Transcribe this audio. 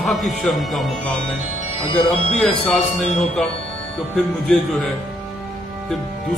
की शर्म का मुकाम है। अगर अब भी एहसास नहीं होता तो फिर मुझे जो है फिर।